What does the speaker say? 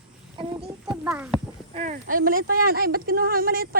Andito ba? Ah. Ay, maliit pa yan. Ay, ba't kinuha? Maliit pa.